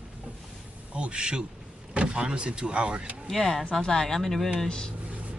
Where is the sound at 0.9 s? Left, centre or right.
Right.